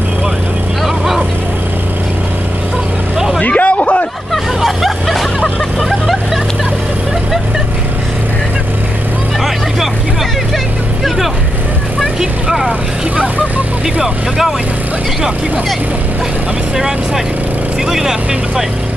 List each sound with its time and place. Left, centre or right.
0.8 s vehicle: centre
3.4 s a sound: left
4.6 s hubbub: centre
5.9 s vehicle: centre
12.2 s vehicle: centre
16.7 s vehicle: centre